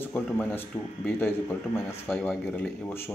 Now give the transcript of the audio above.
Equal to -2, beta is equal to -5 ಆಗಿರಲಿ. ಇವು.